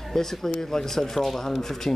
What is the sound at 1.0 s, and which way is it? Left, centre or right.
Speech, centre.